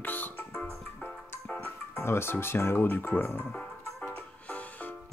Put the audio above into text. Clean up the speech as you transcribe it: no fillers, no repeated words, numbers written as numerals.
Ah bah c'est aussi un héros du coup. Ouais.